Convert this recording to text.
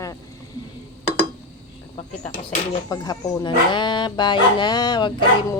Pakita ko sa inyo paghapunan na. Bye na. Huwag kalimutan.